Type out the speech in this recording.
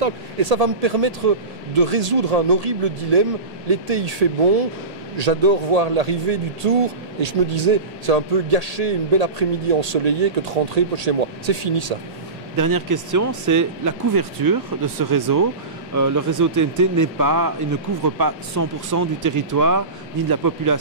Et ça va me permettre de résoudre un horrible dilemme. L'été, il fait bon, j'adore voir l'arrivée du Tour, et je me disais, c'est un peu gâcher une belle après-midi ensoleillée que de rentrer chez moi. C'est fini ça. Dernière question, c'est la couverture de ce réseau. Le réseau TNT il ne couvre pas 100% du territoire, ni de la population.